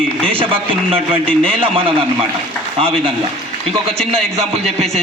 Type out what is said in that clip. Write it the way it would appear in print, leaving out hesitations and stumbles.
దేశభక్తులు ఉన్నటువంటి నేల మనదన్నమాట. ఆ విధంగా ఇంకొక చిన్న ఎగ్జాంపుల్ చెప్పేసి.